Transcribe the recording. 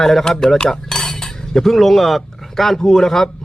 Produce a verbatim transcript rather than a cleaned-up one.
แล้วนะครับ เดี๋ยวเราจะ อย่าเพิ่งลงเอ่อก้านพลูนะครับ